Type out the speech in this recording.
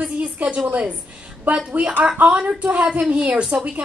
Busy his schedule is. But we are honored to have him here so we can.